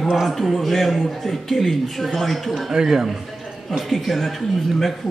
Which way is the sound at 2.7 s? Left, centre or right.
Centre.